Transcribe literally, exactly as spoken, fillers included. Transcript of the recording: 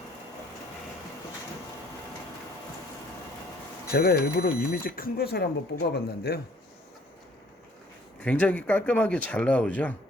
제가 일부러 이미지 큰 것을 한번 뽑아봤는데요. 굉장히 깔끔하게 잘 나오죠.